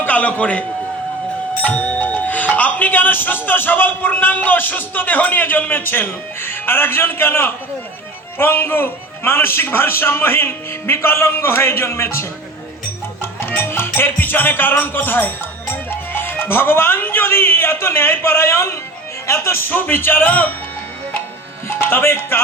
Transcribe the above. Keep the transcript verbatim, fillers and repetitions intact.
কালো করে? আপনি কেন সুস্থ সবল পূর্ণাঙ্গ সুস্থ দেহ নিয়ে জন্মেছেন, আর একজন কেন পঙ্গু, মানসিক ভারসাম্যহীন, বিকলাঙ্গ হয়ে জন্মেছে? এর পিছনে কারণ কোথায়? ভগবান যদি এত ন্যায়পরায়ণ, এত সুবিচারক, তবে।